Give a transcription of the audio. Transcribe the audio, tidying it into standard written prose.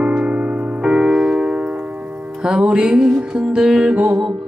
아무리 흔들고.